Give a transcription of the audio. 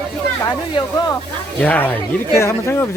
지금 나누려고. 야, 이렇게 한번 생각해보세요.